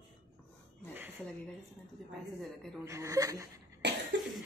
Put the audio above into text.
ऐसा लगेगा जैसे मैं तुझे पैसे दे रखे रोज बोलूँगी।